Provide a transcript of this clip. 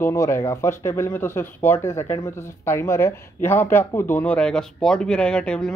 दोनों रहेगा। First table में तो सिर्फ स्पॉट है, सेकंड में तो सिर्फ टाइमर है, यहाँ पे आपको दोनों रहेगा, स्पॉट भी रहेगा टेबल में।